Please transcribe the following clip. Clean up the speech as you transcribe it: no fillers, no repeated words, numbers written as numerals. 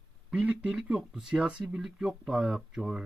Birliktelik yoktu. Siyasi birlik yoktu Arap coğrafyasında.